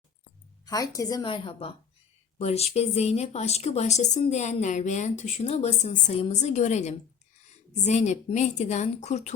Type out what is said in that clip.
Herkese merhaba. Barış ve Zeynep aşkı başlasın diyenler beğen tuşuna basın, sayımızı görelim. Zeynep Mehdi'den kurtuldu.